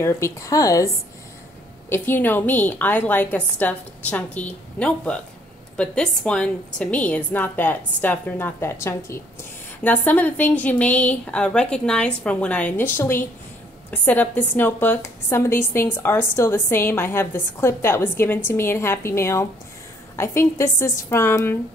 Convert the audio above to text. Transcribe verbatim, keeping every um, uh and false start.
Because if you know me, I like a stuffed chunky notebook. But this one, to me, is not that stuffed or not that chunky. Now, some of the things you may uh, recognize from when I initially set up this notebook, some of these things are still the same. I have this clip that was given to me in Happy Mail. I think this is from